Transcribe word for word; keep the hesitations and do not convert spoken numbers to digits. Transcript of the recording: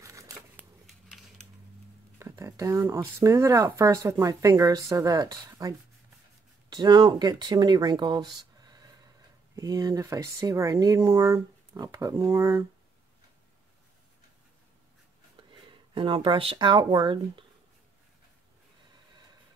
Put that down. I'll smooth it out first with my fingers so that I don't get too many wrinkles. And if I see where I need more, I'll put more. And I'll brush outward.